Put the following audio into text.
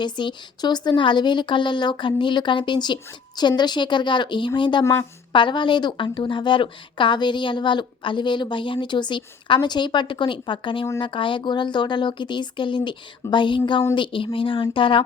చేసి చూస్తున్న అలివేలు కళ్ళల్లో కన్నీళ్లు కనిపించి చంద్రశేఖర్ గారు ఏమైందమ్మా, పర్వాలేదు అంటూ నవ్వారు. కావేరి అలివేలు భయాన్ని చూసి ఆమె చేయి పట్టుకుని పక్కనే ఉన్న కాయగూరల తోటలోకి తీసుకెళ్ళింది. భయంగా ఉంది, ఏమైనా అంటారా?